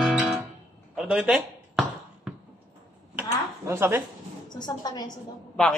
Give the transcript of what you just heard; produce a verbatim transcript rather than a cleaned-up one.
Ano daw yun, te? Ha? Ano sabi? Sa Santa Mesa daw. Bakit?